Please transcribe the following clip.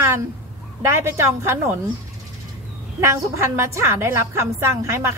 ได้ไปจองถนน นางสุพรรณมัจฉาได้รับคำสั่งให้มา